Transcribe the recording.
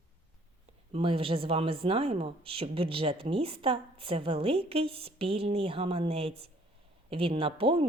Ми вже з вами знаємо, що бюджет міста – це великий спільний гаманець. Він наповнюється.